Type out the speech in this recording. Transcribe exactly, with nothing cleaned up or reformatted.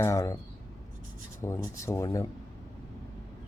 ก้านะครับ ศูนย์ ศูนย์นะครับ